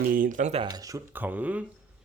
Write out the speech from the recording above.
มีตั้งแต่ชุดของ